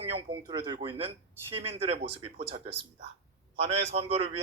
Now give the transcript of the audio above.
봉투를 들고 있는 시민들의 모습이 포착됐습니다. 관외 선거를 위해.